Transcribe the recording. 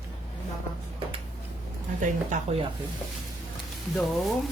Kain tayo ng takoyaki. Though,